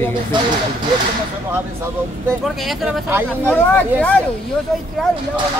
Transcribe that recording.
Como se los ha besado a usted. Porque ella se lo besó. Hay una diferencia. Claro, yo soy claro.